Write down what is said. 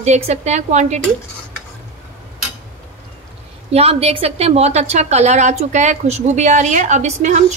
देख सकते हैं क्वांटिटी। यहाँ आप देख सकते हैं बहुत अच्छा कलर आ चुका है, खुशबू भी आ रही है। अब इसमें हम